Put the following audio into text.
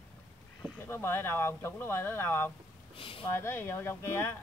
Chứ nó bơi ở đâu không? Chúng nó bơi tới đâu không? Bơi tới vô trong kia á.